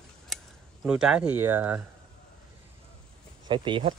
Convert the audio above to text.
Nuôi trái thì phải tỉa hết.